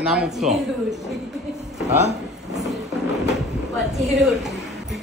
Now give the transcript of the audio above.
ના મૂકશો. હા. પછી રોટલી.